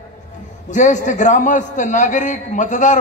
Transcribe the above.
ज्येष्ठ ग्रामस्थ, नागरिक, मतदार.